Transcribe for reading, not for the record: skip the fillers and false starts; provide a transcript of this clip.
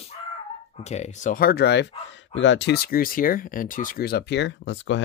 Okay, so hard drive, we got two screws here and two screws up here. Let's go ahead.